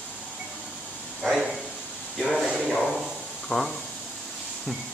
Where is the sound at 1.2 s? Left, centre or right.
Centre.